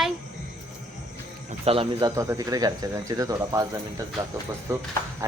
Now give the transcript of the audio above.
चला, मी जातो आता तिकडे घरच्या त्यांच्या इथे थोडा 5-10 मिनिटात जातो, बसतो.